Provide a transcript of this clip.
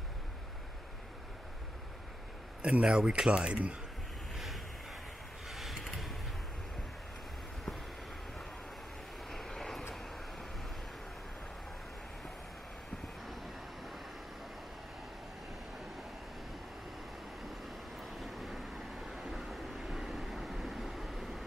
And now we climb.